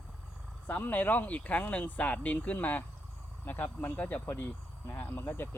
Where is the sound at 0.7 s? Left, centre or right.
Left.